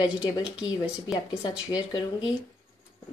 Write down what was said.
Vegetable की recipe आपके साथ शेयर करूँगी।